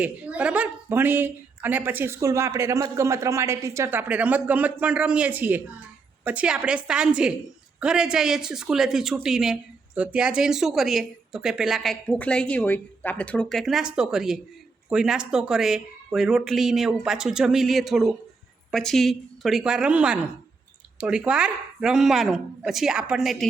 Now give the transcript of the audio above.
બરાબર? ભણી અને પછી સ્કૂલમાં આપણે રમત ગમત રમાડે ટીચર, તો આપણે રમત ગમત પણ રમીએ છીએ. પછી આપણે સાંજે ઘરે જઈએ સ્કૂલેથી છૂટીને, તો ત્યાં જઈને શું કરીએ? તો કે પહેલાં કાંઈક ભૂખ લાગી હોય તો આપણે થોડુંક કંઈક નાસ્તો કરીએ. કોઈ નાસ્તો કરે, કોઈ રોટલીને એવું પાછું જમી લઈએ થોડુંક. પછી થોડીક વાર રમવાનું, થોડીક વાર રમવાનું. પછી આપણને.